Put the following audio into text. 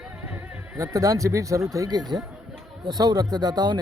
રક્તદાન શિબિર શરૂ થઈ ગઈ છે, તો સૌ રક્તદાતાઓને.